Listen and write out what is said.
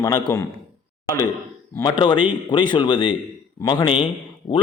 மணக்கும். 4. மற்றவரை குறை சொல்வது. மகனே,